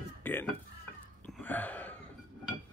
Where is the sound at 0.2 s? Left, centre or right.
Centre.